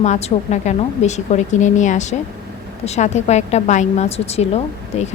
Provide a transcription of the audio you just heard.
মাছ হোক না কেন বেশি করে কিনে নিয়ে আসে। তো সাথে কয়েকটা বাইং মাছও ছিল। তো।